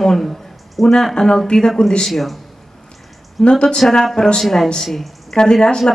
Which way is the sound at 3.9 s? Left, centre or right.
Centre.